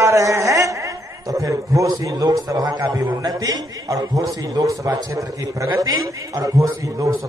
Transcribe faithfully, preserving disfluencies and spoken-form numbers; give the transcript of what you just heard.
रहे हैं तो फिर घोसी लोकसभा का भी उन्नति और घोसी लोकसभा क्षेत्र की प्रगति और घोसी लोकसभा।